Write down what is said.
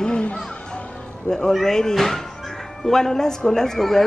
We're already. Ngwanu, let's go, let's go. We're